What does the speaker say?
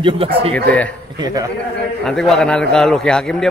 Juga sih. Gitu ya. Nanti gua kenalin ke Lucky Hakim, dia.